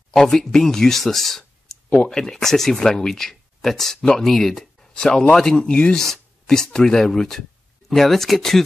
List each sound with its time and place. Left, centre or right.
0.1 s speech: centre
1.9 s speech: centre
2.1 s speech: centre